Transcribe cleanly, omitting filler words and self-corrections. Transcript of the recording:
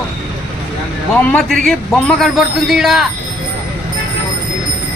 బొమ్మ తిరిగి బొమ్మ కనపడుతుంది ఈడ.